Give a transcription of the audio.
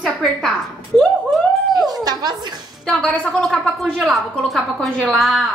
Se apertar. Uhul! Ixi, tá vazando. Então agora é só colocar pra congelar. Vou colocar pra congelar.